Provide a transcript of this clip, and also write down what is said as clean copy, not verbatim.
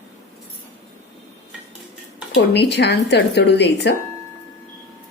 फोडणी छान तडतडू द्यायचं.